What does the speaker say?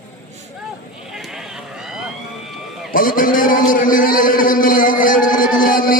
11వ round 2750 అడుగుల దూరాన్ని.